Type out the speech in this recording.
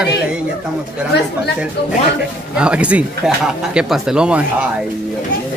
Ahí ya estamos esperando el pastel. Ah, que sí. Qué pastelón, ma. Ay, Dios mío.